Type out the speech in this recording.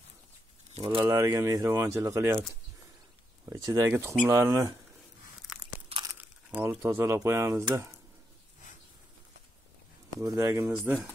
Bolalariga mehribonchilik qilyapti. Ichidagi tuxumlarni olib tozalab qo'yamizda. O'rdagimizni.